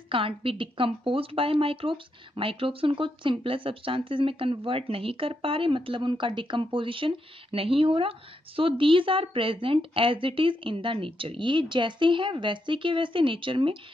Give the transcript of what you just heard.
Can't be decomposed by microbes. Microbes उनको simpler substances में convert नहीं कर पा रहे, मतलब उनका डिकम्पोजिशन नहीं हो रहा। So these are present as it is in the nature. ये जैसे हैं वैसे के वैसे नेचर में।